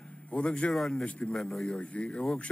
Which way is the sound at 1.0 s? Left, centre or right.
Centre.